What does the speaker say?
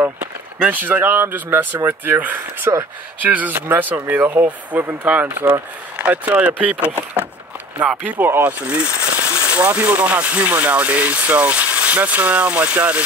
Then she's like, oh, I'm just messing with you. So she was just messing with me the whole flipping time. So I tell you, people, nah, people are awesome. A lot of people don't have humor nowadays, so messing around like that is